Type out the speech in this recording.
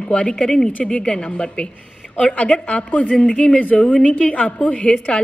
Inquiry करें नीचे दिए गए नंबर पे। और अगर आपको ज़िंदगी में ज़रूरी नहीं कि आपको हेयर स्टाइल।